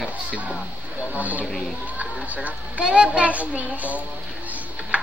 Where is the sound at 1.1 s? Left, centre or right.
Right.